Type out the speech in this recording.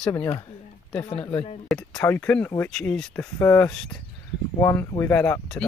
Haven't you? Yeah, definitely. Token, which is the first one we've had up today.